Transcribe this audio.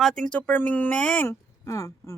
Ating Super Mingming.